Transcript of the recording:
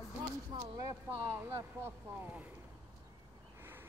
Kakva lepa lepota.